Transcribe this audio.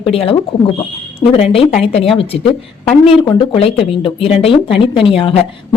அளவு குங்குமம், இது ரெண்டையும் தனித்தனியா வச்சுட்டு பன்னீர் கொண்டு குழைக்க வேண்டும். இரண்டையும் தனித்தனியாக.